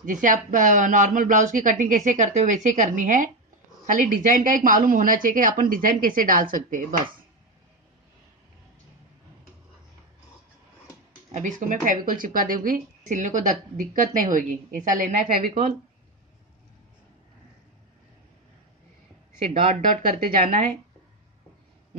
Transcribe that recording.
जैसे आप normal blouse की कटिंग कैसे करते हो वैसे करनी है, खाली डिजाइन का एक मालूम होना चाहिए कि अपन डिजाइन कैसे डाल सकते हैं, बस। अभी इसको मैं फेविकोल चिपका दूंगी, सिलने को दिक्कत नहीं होगी। ऐसा लेना है फेविकोल, इसे डॉट डॉट करते जाना है।